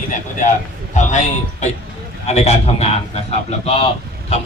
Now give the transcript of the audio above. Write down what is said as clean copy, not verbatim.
เนี่ยก็จะทำให้ไป ในการทำงานนะครับ แล้วก็ทำ